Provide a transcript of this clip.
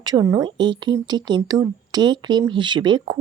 জন্য এই ক্রিমটি কিন্তু ডে ক্রিম হিসেবে খুব।